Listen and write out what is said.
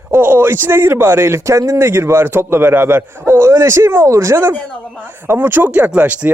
O içine gir bari Elif. Kendin de gir bari topla beraber. O öyle şey mi olur canım? Olamaz. Ama çok yaklaştı.